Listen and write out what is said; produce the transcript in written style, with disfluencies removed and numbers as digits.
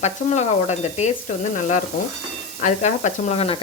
பச்சை மிளகாவோட அந்த டேஸ்ட் வந்து நல்லாயிருக்கும். அதுக்காக பச்சை மிளகா நான்.